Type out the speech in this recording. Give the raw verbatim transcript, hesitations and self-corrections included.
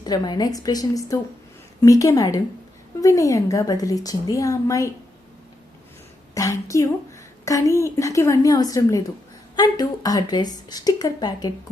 విచిత్రమైన ఎక్స్ప్రెషన్ ఇస్తూ. మీకే మేడం, వినయంగా బదులిచ్చింది ఆ అమ్మాయి. Thank you, కానీ నాకు ఇవన్నీ అవసరం లేదు అంటూ ఆ dress sticker packet.